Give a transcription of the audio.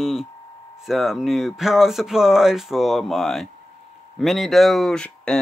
Some new power supplies for my MiniDoge